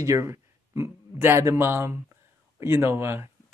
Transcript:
Your dad and mom, you know.